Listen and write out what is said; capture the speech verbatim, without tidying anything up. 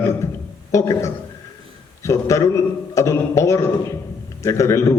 Okay. So Tarun ಅದೊಂದು power ಅದು, ಯಾಕಂದ್ರೆ ಎಲ್ರಿಗೂ.